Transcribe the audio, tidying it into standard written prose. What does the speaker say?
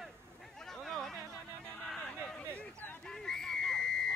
Go, go, ambil, ambil, ambil, ambil, ambil, ambil.